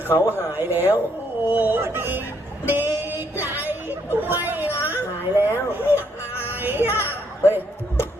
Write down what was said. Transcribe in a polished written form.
เขาหายแล้ว โอ้โหดี ดีใจด้วยนะ หายแล้ว ที่หายอ่ะ เฮ้ย